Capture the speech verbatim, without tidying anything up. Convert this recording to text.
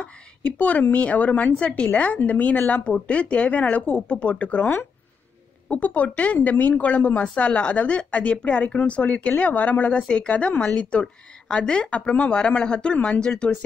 இப்போ ஒரு மீ ஒரு மண் சட்டியில் இந்த மீனெல்லாம் போட்டு தேவையான அளவுக்கு உப்பு போட்டுக்கிறோம். உப்பு போட்டு இந்த மீன் குழம்பு மசாலா, அதாவது அது எப்படி அரைக்கணும்னு சொல்லியிருக்கேன் இல்லையா, வரமிளகா சேர்க்காத மல்லித்தூள், அது அப்புறமா வரமிளகாத்தூள், மஞ்சள் தூள்.